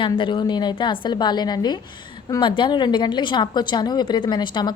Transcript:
అందరూ? నేనైతే అస్సలు బాగాలేనండి. మధ్యాహ్నం 2 గంటలకి షాప్కి వచ్చాను. విపరీతమైన స్టమక్.